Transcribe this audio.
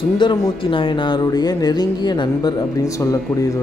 சுந்தரமூர்த்தி நாயனாருடைய நெருங்கிய நண்பர் அப்படின்னு சொல்லக்கூடியது.